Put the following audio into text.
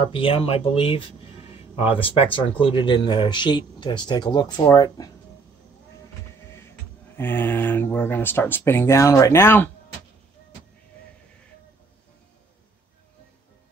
RPM, I believe. The specs are included in the sheet. Just take a look for it. And we're going to start spinning down right now.